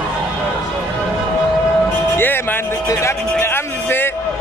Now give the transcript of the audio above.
Yeah, man, the ambulance here.